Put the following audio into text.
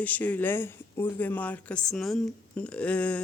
Şöyle Urve markasının.